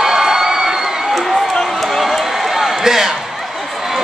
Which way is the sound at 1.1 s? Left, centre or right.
Centre.